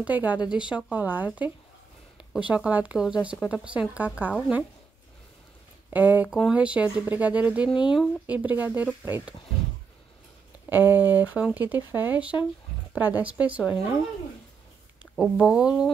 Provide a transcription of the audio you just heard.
Manteigada de chocolate. O chocolate que eu uso é 50% cacau, né? Com recheio de brigadeiro de ninho e brigadeiro preto. Foi um kit festa para 10 pessoas, né? O bolo.